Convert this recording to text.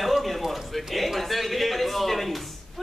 A vos, mi amor. Su equipo está en ¿Así que qué te parece si te venís?